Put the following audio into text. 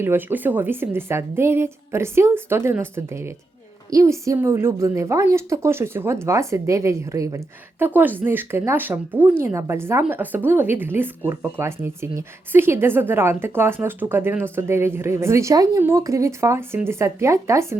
Усього 89, Персіл 199. І усі ми улюблений Ваніш також усього 29 гривень. Також знижки на шампуні, на бальзами, особливо від Гліскур по класній ціні. Сухі дезодоранти, класна штука, 99 гривень. Звичайні мокрі від Фа 75 та